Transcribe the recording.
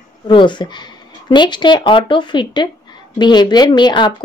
रोस। Next है auto fit behaviour में आपको।